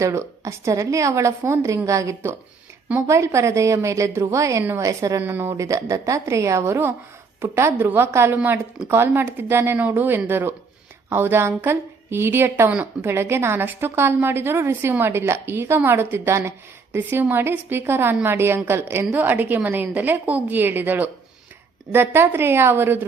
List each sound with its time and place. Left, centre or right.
0.0 s a woman's voice: right
5.2 s a woman's voice: right
5.5 s a woman's voice: right